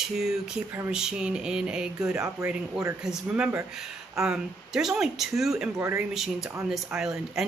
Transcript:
To keep her machine in a good operating order. Because remember, there's only 2 embroidery machines on this island, and